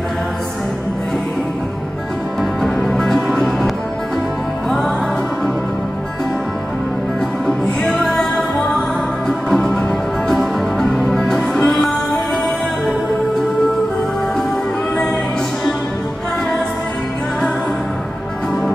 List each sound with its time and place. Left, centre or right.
2.6 s music: centre
7.4 s music: centre